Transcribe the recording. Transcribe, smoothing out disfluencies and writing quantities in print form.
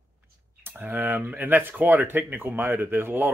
And that's quite a technical motor. There's a lot